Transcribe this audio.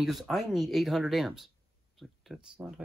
He goes, I need 800 amps. I was like, that's not how